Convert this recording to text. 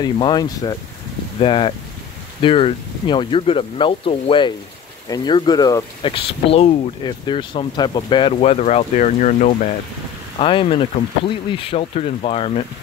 Mindset that you're going to melt away and you're going to explode if there's some type of bad weather out there and you're a nomad. I am in a completely sheltered environment.